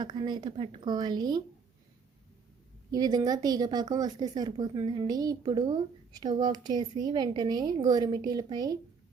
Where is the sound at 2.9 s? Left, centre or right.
Centre.